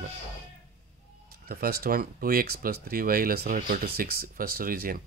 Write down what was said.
The first one, 2x plus 3y less than or equal to 6, first region.